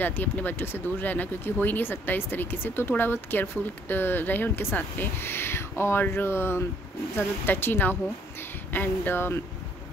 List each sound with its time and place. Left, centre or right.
0.0 s speech: left